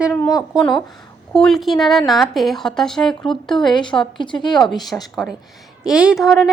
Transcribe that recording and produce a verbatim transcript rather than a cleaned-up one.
কোনো কুল কিনারা না পেয়ে হতাশায় ক্রুদ্ধ হয়ে সব কিছুকেই অবিশ্বাস করে। এই ধরনের।